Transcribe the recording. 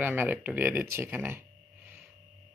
আমি আরেকটু দিয়ে দিচ্ছি এখানে।